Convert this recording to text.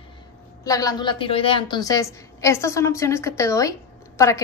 La glándula tiroidea. Entonces, estas son opciones que te doy para que